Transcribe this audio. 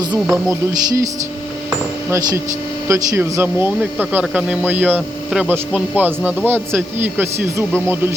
Зуба модуль 6. Значить, точив замовник, токарка не моя. Треба шпонпаз на 20 і косі зуби модуль.